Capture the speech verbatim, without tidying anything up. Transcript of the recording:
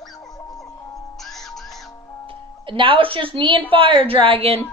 Now it's just me and Fire Dragon.